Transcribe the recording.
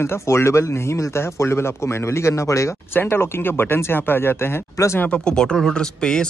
मिलता है, फोल्डेबल नहीं मिलता है, फोल्डेबल आपको मैनुअली करना पड़ेगा। सेंटर लॉकिंग के बटन यहाँ पे आ जाते हैं। प्लस यहाँ पे आपको bottle holder space.